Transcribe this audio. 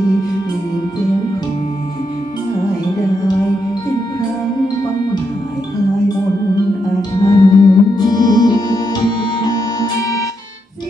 ลืมเสียงขลุ่ยง่ายได้เช่นครั้งฟังหลายคลายมนต์อาถรรพ์